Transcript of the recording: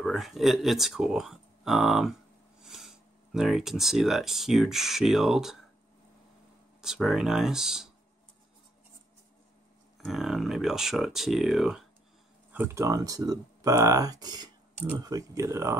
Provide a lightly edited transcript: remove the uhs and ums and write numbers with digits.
It's cool. There you can see that huge shield. It's very nice. And maybe I'll show it to you hooked onto the back. I don't know if I can get it off.